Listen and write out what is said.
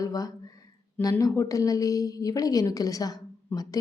ಅಲ್ವಾ? ನನ್ನ ಹೋಟೆಲ್ನಲ್ಲಿ ಇವಳಿಗೇನು ಕೆಲಸ? ಮತ್ತೆ?